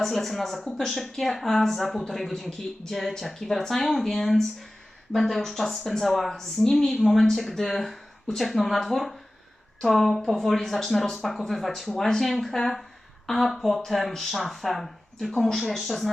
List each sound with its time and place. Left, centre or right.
0.0 s speech: centre